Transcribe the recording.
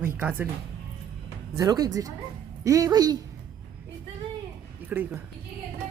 भाई, काजल आहे. झालो का एक्झिट? ए भाई, इकडे इकडे.